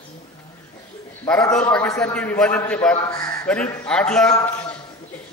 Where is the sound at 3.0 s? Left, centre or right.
Centre.